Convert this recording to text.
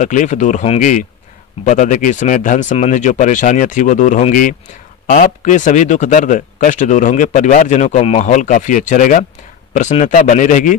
तकलीफ दूर होंगी। बता दें कि इस समय धन संबंधी जो परेशानियां थी वो दूर होंगी। आपके सभी दुख दर्द कष्ट दूर होंगे। परिवारजनों का माहौल काफ़ी अच्छा रहेगा, प्रसन्नता बनी रहेगी।